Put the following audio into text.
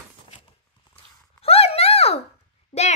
Oh no! There.